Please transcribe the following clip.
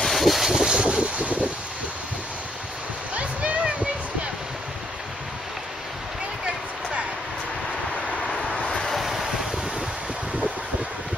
Where's Leah and Reese going? We're gonna go to bed.